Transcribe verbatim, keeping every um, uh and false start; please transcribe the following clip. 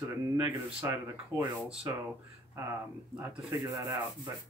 To the negative side of the coil, so um, I have to figure that out. But